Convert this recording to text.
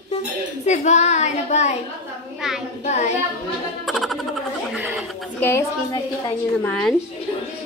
Say bye na bye. Bye. Bye. Guys, kita-kita nyo naman.